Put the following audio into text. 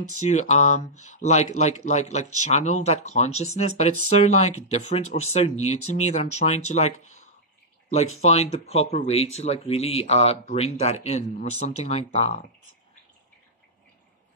To like channel that consciousness, but it's so like different or so new to me that I'm trying to like find the proper way to like really bring that in or something like that.